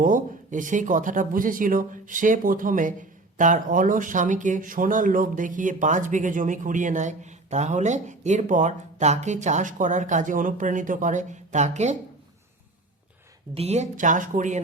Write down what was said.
বউ সেই কথাটা বুঝেছিল। সে প্রথমে তার অলস স্বামীকে সোনার লোভ দেখিয়ে 5 বিঘে জমি খুঁড়িয়ে নেয়। তাহলে এরপর তাকে চাষ করার কাজে অনুপ্রাণিত করে, তাকে দিয়ে চাষ করিয়ে।